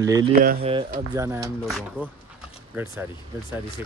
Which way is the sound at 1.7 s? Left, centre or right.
Centre.